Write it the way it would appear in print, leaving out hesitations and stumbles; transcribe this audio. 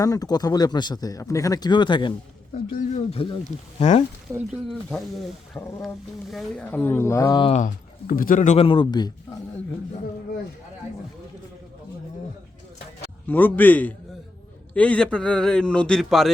একটু কথা বলি আপনার সাথে। আপনি এখানে কিভাবে থাকেন? হ্যাঁ, আল্লাহ, একটু ভিতরে ঢোকেন মুরব্বী। মুরব্বী, এই যে আপনার এই নদীর পাড়ে।